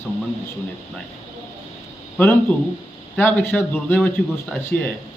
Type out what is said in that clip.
संबंध दिसून येत नाही. परंतु त्यापेक्षा दुर्दैवाची गोष्ट अशी आहे.